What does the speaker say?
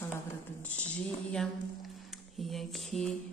Palavra do dia. E aqui.